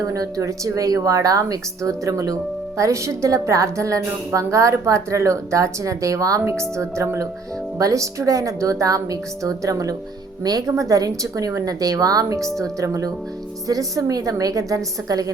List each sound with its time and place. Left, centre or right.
0.0 s a woman's voice: right
6.4 s a woman's voice: right
7.8 s a woman's voice: right
12.5 s speech: centre
12.8 s a woman's voice: right
13.7 s speech: right